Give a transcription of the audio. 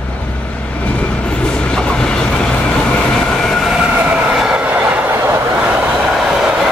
(no speech)